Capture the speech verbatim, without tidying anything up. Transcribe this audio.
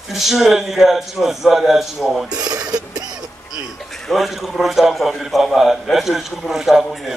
Tishure nyika yatinoziva neyatinoona. Ndo chikumbiro changu pamberi paMwari, ngachive chikumbiro chako.